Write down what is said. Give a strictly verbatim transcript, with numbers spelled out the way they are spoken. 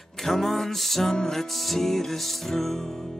Come on, son, let's see this through.